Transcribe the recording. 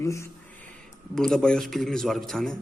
Burada BIOS pilimiz var bir tane.